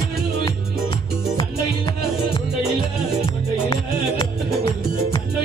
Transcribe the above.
சண்டையில தொண்டையில மண்டையில.